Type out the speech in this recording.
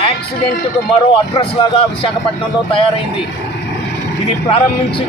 యాక్సిడెంట్కు మరో అడ్రస్ లాగా విశాఖపట్నంలో తయారైంది. ఇది ప్రారంభించి.